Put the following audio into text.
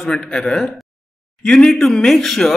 Error, you need to make sure